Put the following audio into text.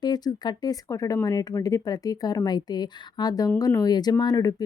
కట్టేసి కొట్టడం అనేటువంటిది ప్రతీకారం అయితే, ఆ దొంగను యజమానుడు.